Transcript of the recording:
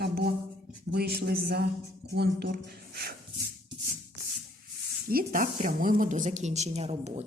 Або вийшли за контур. І так прямуємо до закінчення роботи.